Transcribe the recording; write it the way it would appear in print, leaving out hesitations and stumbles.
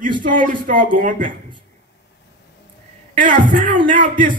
You slowly start going backwards. And I found out this.